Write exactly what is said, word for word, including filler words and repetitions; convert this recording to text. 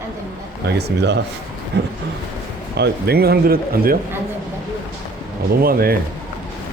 안 됩니다. 알겠습니다. 아, 냉면 한 그릇 안 돼요? 안 됩니다. 아, 너무하네.